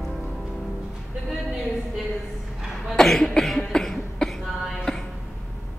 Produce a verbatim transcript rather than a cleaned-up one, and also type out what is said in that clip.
The good news is when we abandon, deny,